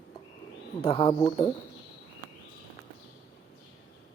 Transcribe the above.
10 बोटं.